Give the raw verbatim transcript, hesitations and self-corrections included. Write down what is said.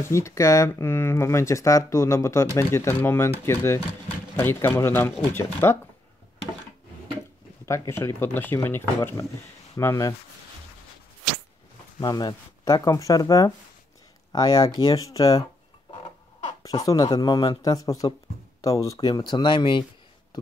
Nitkę w momencie startu, no bo to będzie ten moment, kiedy ta nitka może nam uciec, tak? Tak, jeżeli podnosimy, niech zobaczmy. Mamy, mamy taką przerwę, a jak jeszcze przesunę ten moment w ten sposób, to uzyskujemy co najmniej.